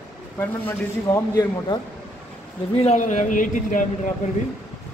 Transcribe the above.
Permanent DC worm gear motor. The wheel also have 8-inch diameter upper wheel.